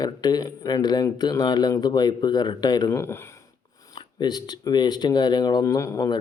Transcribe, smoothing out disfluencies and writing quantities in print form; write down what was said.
Correct 2 length 4 length pipe കറക്റ്റായിരുന്നു. വേസ്റ്റും കാര്യങ്ങളൊന്നും വന്നിട്ടില്ല.